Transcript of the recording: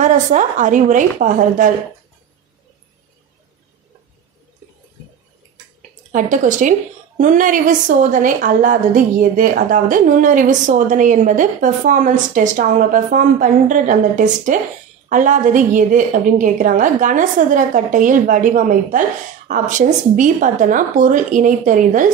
சமரச அறிவுரை பகர்தல். அடுத்த கொஸ்டின், நுண்ணறிவு சோதனை அல்லாதது எது? அதாவது நுண்ணறிவு சோதனை என்பது பெர்ஃபார்மன்ஸ் டெஸ்ட், அவங்க பெர்ஃபார்ம் பண்ணுற அந்த டெஸ்ட்டு அல்லாதது எது அப்படின்னு கேட்குறாங்க. கனசதுர கட்டையில் வடிவமைத்தல். ஆப்ஷன்ஸ் பி பார்த்தோன்னா பொருள் இணைத்தறிதல்.